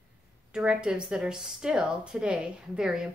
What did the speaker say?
Directives that are still today very